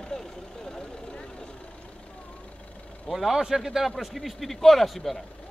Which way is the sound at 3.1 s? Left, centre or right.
Centre.